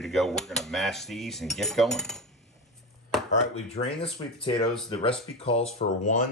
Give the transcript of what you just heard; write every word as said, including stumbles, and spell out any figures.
To go. We're gonna mash these and get going. All right, we've drained the sweet potatoes. The recipe calls for one.